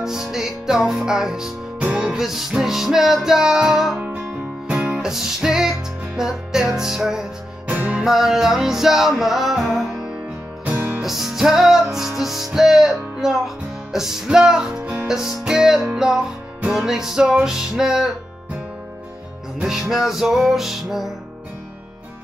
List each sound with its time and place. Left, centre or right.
0.0 s music: centre
4.0 s music: centre
7.6 s music: centre
8.0 s music: centre
11.0 s music: centre
19.6 s music: centre